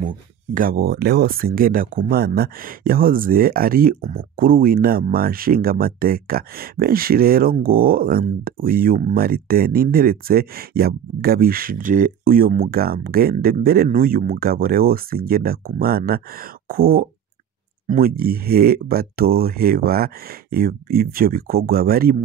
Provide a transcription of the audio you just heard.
Mugabo Léonce Ngendakumana yahoze ari umukuru w'inama nshingamateka. Benshi rero ngo uyu Martin Niteretse yagabishije uyo mugambwe mbere n'uyu mugabo Léonce Ngendakumana ko mu gihe batoheba ivyo bikorwa barimwo.